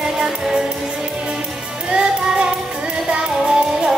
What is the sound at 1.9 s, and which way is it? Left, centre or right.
Music, right.